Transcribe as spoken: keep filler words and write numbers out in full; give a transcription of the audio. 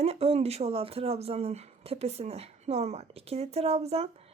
Ön diş olan trabzanın tepesine normal ikili trabzan.